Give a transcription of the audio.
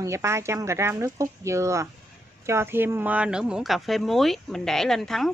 Và 300 g nước cốt dừa, cho thêm nửa muỗng cà phê muối, mình để lên thắng.